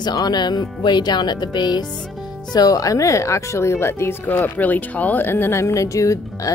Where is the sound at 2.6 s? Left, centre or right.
Left.